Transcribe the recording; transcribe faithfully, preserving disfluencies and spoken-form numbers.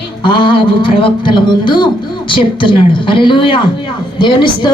అహాబు ప్రవక్తల ముందు చెప్తున్నాడు. హల్లెలూయా. దేవుని.